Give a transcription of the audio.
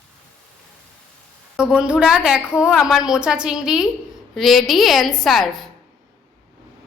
তো বন্ধুরা দেখো, আমার মোচা চিংড়ি ready and serve.